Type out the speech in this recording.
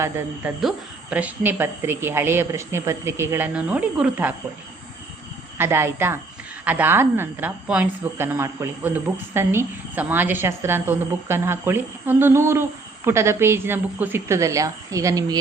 ಬೇಕಾದಂಥದ್ದು ಪ್ರಶ್ನೆ ಪತ್ರಿಕೆ, ಹಳೆಯ ಪ್ರಶ್ನೆ ಪತ್ರಿಕೆಗಳನ್ನು ನೋಡಿ ಗುರುತು ಹಾಕ್ಕೊಳ್ಳಿ. ಅದಾಯಿತಾ? ಅದಾದ ನಂತರ ಪಾಯಿಂಟ್ಸ್ ಬುಕ್ಕನ್ನು ಮಾಡ್ಕೊಳ್ಳಿ. ಒಂದು ಬುಕ್ಸ್ ತನ್ನಿ, ಸಮಾಜಶಾಸ್ತ್ರ ಅಂತ ಒಂದು ಬುಕ್ಕನ್ನು ಹಾಕ್ಕೊಳ್ಳಿ. ಒಂದು 100 ಪುಟದ ಪೇಜ್ನ ಬುಕ್ಕು ಸಿಗ್ತದಲ್ಲ ಈಗ ನಿಮಗೆ.